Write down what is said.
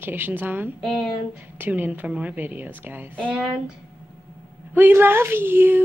Notifications on. And tune in for more videos, guys. And we love you.